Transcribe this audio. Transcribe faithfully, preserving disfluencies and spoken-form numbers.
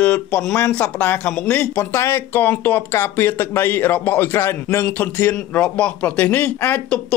ប៉ុន្មានសប្តាហ៍ខាងមុខនេះ ប៉ុន្តែកងទ័ពការពារទឹកដីរបស់អ៊ុយក្រែននិងធនធានរបស់ប្រទេសនេះអាចទប់ទ